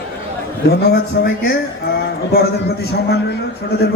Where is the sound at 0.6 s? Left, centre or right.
Left.